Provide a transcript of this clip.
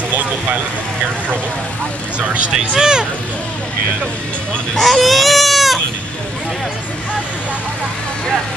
A local pilot here in Provo. He's our state senator, and one of his.